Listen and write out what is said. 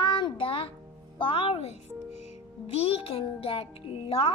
From the forest, we can get lots.